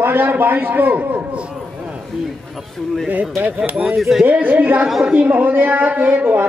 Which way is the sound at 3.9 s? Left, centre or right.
Centre.